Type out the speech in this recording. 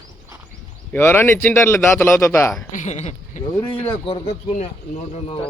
ఎవరన్నా ఇచ్చింటారులే దాతలు అవుతా. ఎవరు ఇలా కొరకచ్చుకున్నా 140.